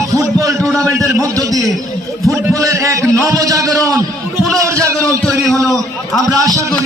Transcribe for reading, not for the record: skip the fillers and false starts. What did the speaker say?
Football টুর্নামেন্টের মধ্য দিয়ে ফুটবলের এক নবজাগরণ, পুনর্জাগরণ তৈরি হলো। আমরা আশা করি।